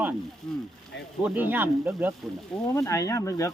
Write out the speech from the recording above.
อน พู้นที่ยามเดิกๆ พุ้นน่ะ โอ้ มันไอยามเดิกๆ